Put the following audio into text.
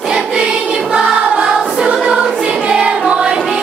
Где ты не плавал, всюду к тебе, мой.